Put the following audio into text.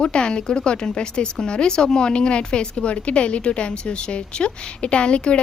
Tan liquid, cotton pads తీసుకున్నారు. ఈ soap morning, night ఫేస్కి, బాడీకి daily 2 times use చేయొచ్చు. ఈ ట్యాన్ లిక్విడ్.